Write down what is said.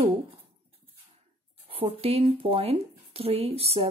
14.37.